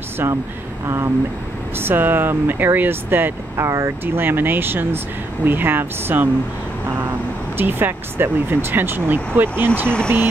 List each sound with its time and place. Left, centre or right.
0.8 s speech: right
3.6 s speech: right
7.5 s speech: right
9.8 s speech: centre